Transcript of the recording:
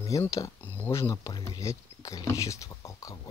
Момента можно проверять количество алкоголя.